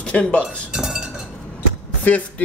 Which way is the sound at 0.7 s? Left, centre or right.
Centre.